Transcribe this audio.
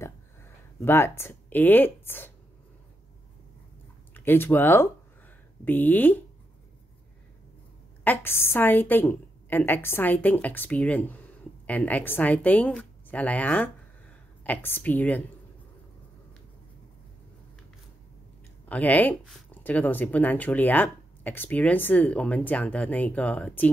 But it will be exciting, an exciting experience, an exciting 下来啊，experience。OK，这个东西不难处理啊。Experience 是我们讲的那个经。